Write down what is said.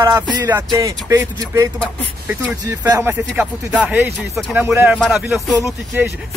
Maravilha tem peito de peito, mas peito de ferro, mas você fica puto e dá rage. Isso aqui não é Mulher Maravilha, eu sou Luke Cage.